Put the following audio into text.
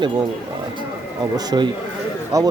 এবং অবশ্যই।